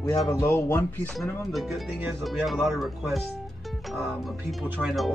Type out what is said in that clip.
We have a low one-piece minimum. The good thing is that we have a lot of requests of people trying to